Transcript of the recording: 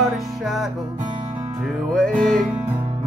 Is shackled to a